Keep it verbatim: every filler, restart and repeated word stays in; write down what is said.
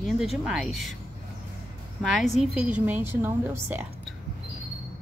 Linda demais. Mas, infelizmente, não deu certo.